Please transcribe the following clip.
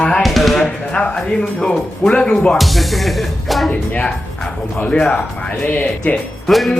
ให้ แต่ถ้าอันนี้มึงถูก กูเลิกดูบอล ก็อย่างเงี้ยผมขอเลือกหมายเลข7 ปึ้ง